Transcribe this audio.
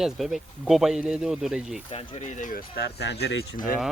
Bebek. Goba ile de o düreceği. Tencereyi de göster. Tencere içinde.